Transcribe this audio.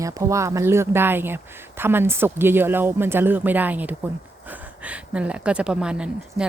เพราะว่ามันเลือกได้ไง ถ้ามันสุกเยอะๆแล้วมันจะเลือกไม่ได้ไงทุกคน นั่นแหละก็จะประมาณนั้นเนี่ย